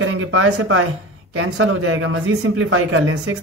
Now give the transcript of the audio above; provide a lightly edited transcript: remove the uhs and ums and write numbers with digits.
करेंगे, पाई से pi cancel हो जाएगा। मजीद सिंप्लीफाई कर लें, 6।